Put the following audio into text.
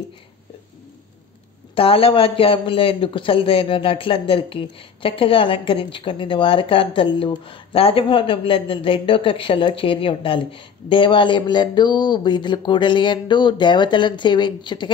తాళవాద్యములందు కుశలైన నటులందరికీ చక్కగా అలంకరించుకుని వారకాంతలు రాజభవనములందు రెండో కక్షలో చేరి ఉండాలి. దేవాలయములందు వీధులు కూడలియందు దేవతలను సేవించుటకై.